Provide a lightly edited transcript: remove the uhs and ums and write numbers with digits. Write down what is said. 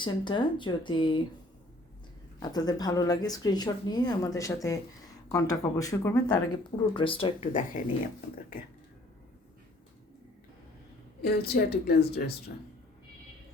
যদি আপনাদের ভালো লাগে, স্ক্রিনশট নিয়ে আমাদের সাথে কন্ট্যাক্ট অবশ্যই করবেন। তার আগে পুরো ড্রেসটা একটু দেখাই নিই আপনাদেরকে। এ হচ্ছে অ্যাট গ্ল্যান্স ড্রেসটা।